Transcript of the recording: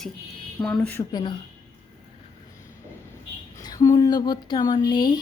মানুষ রূপে না। মূল্যবোধটা আমার নেই।